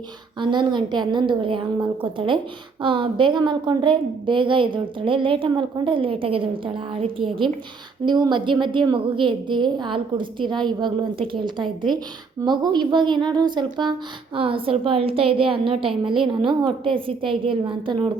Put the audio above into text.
11 ಗಂಟೆ, 11:30 ಹಂಗೆ ಮಲ್ಕೋತಾಳೆ. ಬೇಗ ಮಲ್ಕೊಂಡ್ರೆ ಬೇಗ ಎದ್ದೇಳ್ತಾಳೆ, ಲೇಟಾಗಿ ಮಲ್ಕೊಂಡ್ರೆ ಲೇಟಾಗಿ ಎದ್ದೇಳ್ತಾಳೆ. ಆ ರೀತಿಯಾಗಿ ನೀವು ಮಧ್ಯೆ ಮಧ್ಯೆ ಮಗುಗೆ ಎದ್ದು ಹಾಲು ಕುಡಿಸ್ತೀರಾ ಇವಾಗಲೂ ಅಂತ ಕೇಳ್ತಾ ಇದ್ರಿ. ಮಗು ಇವಾಗ ಏನಾದ್ರು ಸ್ವಲ್ಪ ಸ್ವಲ್ಪ ಅಳ್ತಾ ಇದೆ ಅನ್ನೋ ಟೈಮಲ್ಲಿ ನಾನು ಹೊಟ್ಟೆ ಹಸಿತಾ ಇದೆಯಲ್ವಾ ಅಂತ.